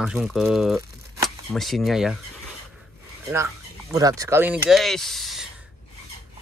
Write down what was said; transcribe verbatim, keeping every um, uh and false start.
Langsung ke mesinnya ya. Nah, berat sekali nih guys.